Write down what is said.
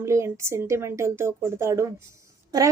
సెంటిమెంట్తో కొడతాడు.